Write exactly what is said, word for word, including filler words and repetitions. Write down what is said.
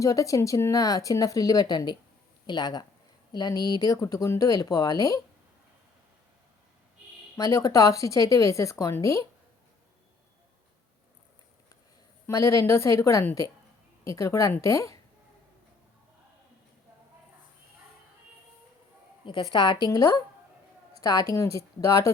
చోట చిన్న చిన్న చిన్న ఫ్రిల్లు పెట్టండి. ఇలాగా ఇలా నీట్గా కుట్టుకుంటూ వెళ్ళిపోవాలి. మళ్ళీ ఒక టాప్ స్టిచ్ అయితే వేసేసుకోండి. మళ్ళీ రెండో సైడ్ కూడా అంతే, ఇక్కడ కూడా అంతే. ఇక స్టార్టింగ్లో స్టార్టింగ్ నుంచి డాట్.